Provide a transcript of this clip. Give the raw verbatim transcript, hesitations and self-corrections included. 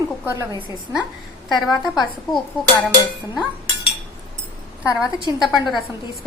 కుక్కర్లో వేసేసిన తర్వాత పసుపు, ఉప్పు, కారం వేస్తున్నా. తర్వాత చింతపండు రసం తీసి.